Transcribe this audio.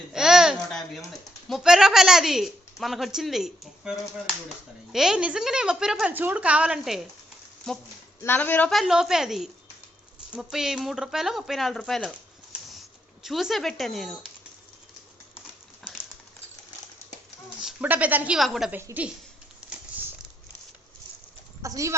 150 ఉంది. 30 రూపాయలు అది మనకు వచ్చింది. 30 రూపాయలు చూడిస్తారు. ఏ నిజంగానే 30 రూపాయలు చూడు కావాలంటే. 40 రూపాయలు లోపే అది. 33 రూపాయలు 34 రూపాయలు చూసే పెట్టా నేను. బుడ్డపే దానికి ఇవ్వకు, బుడ్డపే ఇటీ అసలు.